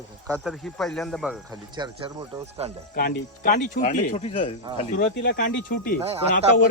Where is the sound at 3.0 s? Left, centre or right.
Left.